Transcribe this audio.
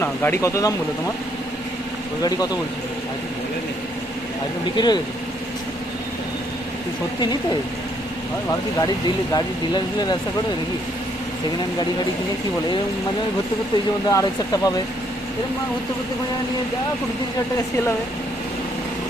না, গাড়ি কত দাম বলে তোমার? ওই গাড়ি কত বলছিল? আইফোন বিক্রি হয়ে গেছে? তুই সত্যি নিতে? আমি ভাবছি গাড়ির ডিলার ব্যবসা করবে নাকি, সেকেন্ড হ্যান্ড গাড়ি ফাড়ি কিনে, কী বলে, এরকম মাঝে মাঝে ঘুরতে ঘুরতে এই যেমন RX একটা পাবে, এরকম ঘুরতে ঘুরতে কোনো জায়গায় নিয়ে যা 20-30 হাজার টাকা সেল হবে।